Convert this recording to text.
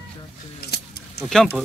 キャンプ。